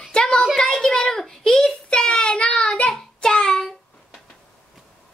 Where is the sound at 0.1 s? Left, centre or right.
Centre.